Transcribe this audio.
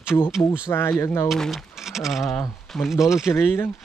ជួសប៊ូស្រាយើងនៅមណ្ឌលគិរីហ្នឹង។